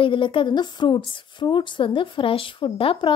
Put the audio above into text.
இதில் இருக்கிறது வந்து ஃப்ரூட்ஸ். ஃப்ரூட்ஸ் வந்து ஃப்ரெஷ் ஃபுட்டாக.